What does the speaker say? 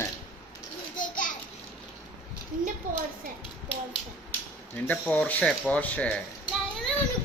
നിന്റെ Porsche, Porsche. നിന്റെ Porsche, Porsche.